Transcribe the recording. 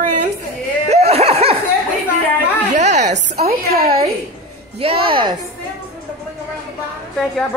Yeah. Yes. Okay. Yes. Thank you.